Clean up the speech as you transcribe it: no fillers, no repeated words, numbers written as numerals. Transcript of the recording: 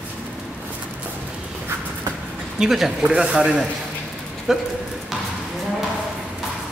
ニコちゃん、これが触れない。